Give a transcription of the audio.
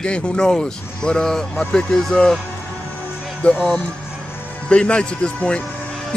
Game, who knows? But my pick is the Bay Knights at this point.